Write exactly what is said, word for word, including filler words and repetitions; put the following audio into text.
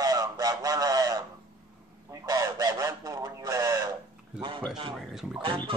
Um, that one, um, what you call it? That one thing where you, uh, Here's a question right here. It's gonna be a crazy.